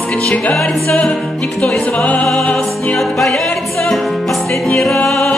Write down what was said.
Кочегарится, никто из вас не отбоярится. Последний раз.